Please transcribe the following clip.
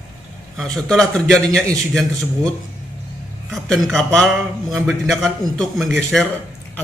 Nah, setelah terjadinya insiden tersebut, kapten kapal mengambil tindakan untuk menggeser.